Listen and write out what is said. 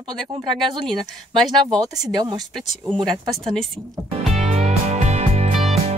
Poder comprar gasolina. Mas na volta, se der, eu mostro pra ti o Murat Pastanesi.